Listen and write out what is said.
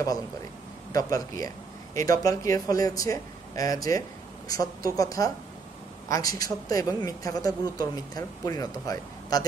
পালন করে ডপলার ক্রিয়া। এই ডপলার ক্রিয়ার ফলে হচ্ছে যে সত্য কথা আংশিক সত্য এবং মিথ্যা কথা গুরুতর মিথ্যার পরিণত হয়। তাদের।